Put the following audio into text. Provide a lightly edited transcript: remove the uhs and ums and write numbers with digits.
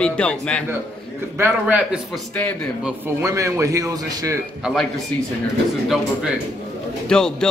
Be dope, man. Cause battle rap is for standing, but for women with heels and shit, I like the seats in here. This is a dope event. Dope.